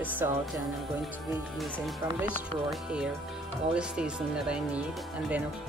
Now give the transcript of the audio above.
The salt, and I'm going to be using from this drawer here all the seasoning that I need, and then of